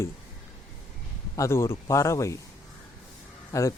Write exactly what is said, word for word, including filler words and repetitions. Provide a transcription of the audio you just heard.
அது ஒரு பறவை. அதற்கு.